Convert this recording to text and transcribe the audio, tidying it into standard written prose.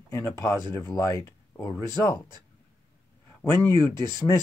in a positive light or result. When you dismiss